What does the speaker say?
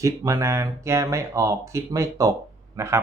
คิดมานานแก้ไม่ออกคิดไม่ตกนะครับ